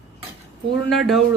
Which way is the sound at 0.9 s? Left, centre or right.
Centre.